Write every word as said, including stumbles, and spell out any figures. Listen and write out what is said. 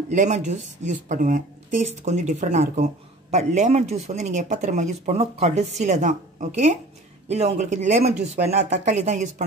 Lemon juice use பண்ணுவேன். Taste கொஞ்சம் டிஃப்ரெண்டாக இருக்கும். But lemon juice வந்து நீங்கள் எப்போ திரும்ப யூஸ் பண்ணணும்? கடைசியில் தான். ஓகே, இல்லை உங்களுக்கு லெமன் ஜூஸ் வேணால் தக்காளி தான் யூஸ் பண்ண.